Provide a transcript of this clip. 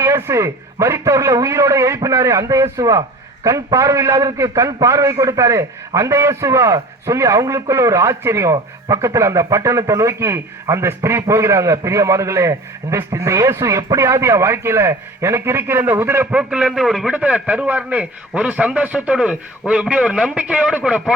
இயேசு மரித்தவர்களை உயிரோட எழுப்பினாரே அந்த இயேசுவா? கண் பார்வை இல்லாதவருக்கு கண் பார்வை கொடுத்தாரே அந்த இயேசுவா சொல்லி அவங்களுக்குள்ள ஒரு ஆச்சரியம். பக்கத்துல அந்த பட்டணத்தை நோக்கி அந்த ஸ்திரீ போகிறாங்க. பிரியமானவர்களே, இந்த இயேசு எப்படியாவது என் வாழ்க்கையில எனக்கு இருக்கிற இந்த உதிர போக்குல இருந்து ஒரு விடுதலை தருவார்னு ஒரு சந்தோஷத்தோடு, எப்படி ஒரு நம்பிக்கையோடு கூட.